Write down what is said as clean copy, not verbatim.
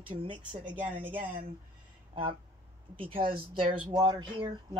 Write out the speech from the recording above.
To mix it again and again, because there's water here,